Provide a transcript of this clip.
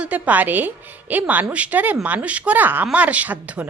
বলতে পারে, এ মানুষটারে মানুষ করা আমার সাধ্য।